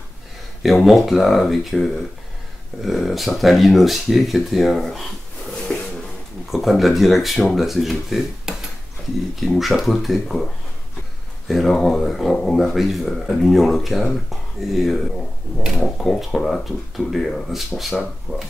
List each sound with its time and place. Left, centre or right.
0.8 s speech: centre
5.7 s a sound: centre
6.5 s speech: centre
11.4 s speech: centre
18.3 s speech: left